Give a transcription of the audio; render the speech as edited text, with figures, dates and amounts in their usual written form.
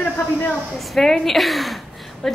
A puppy mill. It's very near.